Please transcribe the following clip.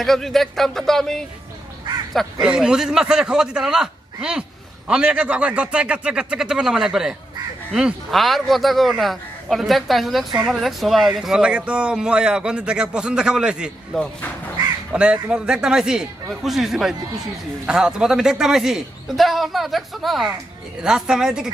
যদি দেখতাম তো আমি এই মসজিদ মাস্টারে খাওয়া দিতাম না। আমি একে গচ্চা গচ্চা গচ্চা গচ্চা বললাম একবারে। আর কথা কও না, ওটা দেখতে আসো, দেখছো আমার, দেখছো ভাই, তোমার লাগে তো গঞ্জের থেকে পছন্দ খাবার লইছি, মানে তোমার তো দেখতাম আইছি, খুশি হইছি ভাই, খুশি হইছি। হ্যাঁ, তোমার তো আমি দেখতাম আইছি। দেখো না, দেখছো না রাস্তা মানে দিকে।